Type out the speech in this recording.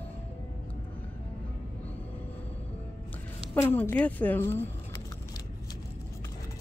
But I'm gonna get them.